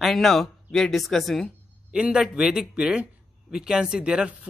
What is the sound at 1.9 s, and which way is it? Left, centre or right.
Speech, right.